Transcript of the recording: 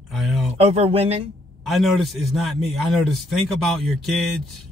I know. Over women. I notice it's not me. I notice, think about your kids.